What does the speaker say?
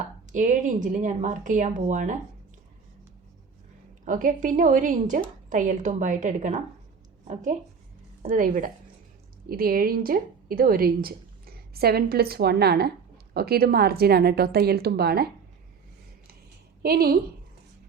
7 ഇഞ്ചിൽ ഞാൻ മാർക്ക് ചെയ്യാൻ പോവാണ്. ഓക്കെ, പിന്നെ 1 ഇഞ്ച് തയ്യൽ തുമ്പായിട്ട് എടുക്കണം. ഓക്കെ, അത് ഇവിടെ ഇത് 7 ഇഞ്ച്, ഇത് 1 ഇഞ്ച്, 7 + 1 ആണ്. ഓക്കെ, ഇത് മാർജിനാണ് കേട്ടോ, തയ്യൽ തുമ്പാണ്. ഇനി